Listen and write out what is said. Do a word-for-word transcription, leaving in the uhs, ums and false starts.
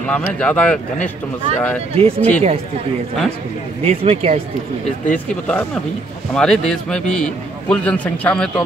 में ज़्यादा घनिष्ठ समस्या है। देश में क्या स्थिति है सर इसको लेकर? देश में क्या स्थिति है? इस देश की बताया ना अभी, हमारे देश में भी कुल जनसंख्या में तो।